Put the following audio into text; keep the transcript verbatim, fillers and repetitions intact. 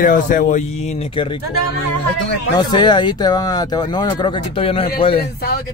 Los cebollines, qué rico. No sé, ahí te van a... Te va... No, yo creo que aquí todavía no se puede.